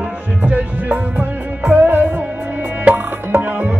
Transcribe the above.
چشمن کٔرٕم۔